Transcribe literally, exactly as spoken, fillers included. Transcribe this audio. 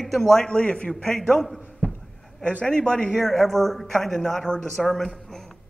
Them lightly, if you pay, don't, has anybody here ever kind of not heard the sermon?